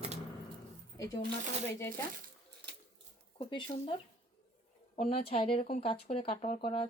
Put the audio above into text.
এই যে ওড়নাটা হবে এই যে এটা খুবই সুন্দর। ওড়নার সাইডে এরকম কাজ করে কাটোয়ার করা।